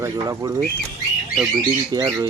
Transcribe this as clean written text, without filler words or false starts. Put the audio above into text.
জোড়া পড়বে। তো ব্রিডিং পেয়ার রয়েছে।